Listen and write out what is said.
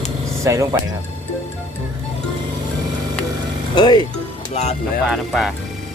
ใส่ลงไปครับ เฮ้ยปลา น้ำปลาน้ำปลา